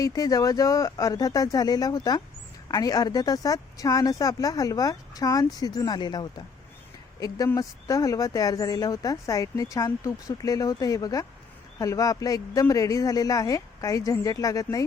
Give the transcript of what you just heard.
इथे जवळजवळ अर्धा तास झालेला होता आणि अर्ध्या तासात छान असा आपला हलवा छान शिजून आलेला होता. एकदम मस्त हलवा तयार झालेला होता. साईडने छान तूप सुटलेलं होतं. हे बघा, हलवा आपला एकदम रेडी झालेला आहे. काही झंझट लागत नाही.